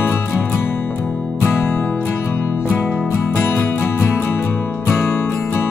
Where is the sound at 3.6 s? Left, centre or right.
Left.